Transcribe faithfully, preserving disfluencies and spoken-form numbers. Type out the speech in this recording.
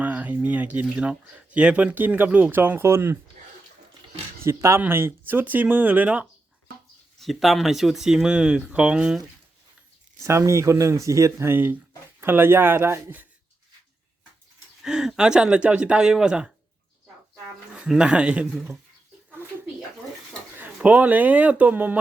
ม่าให้เมียกินพี่น้องสิให้เพิ่นกินกับลูกสองคน สิตำให้สุดสีมือเลยเนาะ สิตำให้สุดสีมือของ สามีคนหนึ่งสิเฮ็ดให้ภรรยาได้ เอาฉันละเจ้าสิตำเองบ่ซะ เจ้าต นายเห็นบ่ ำมันคือเปียกเลย พอแล้วต้มมา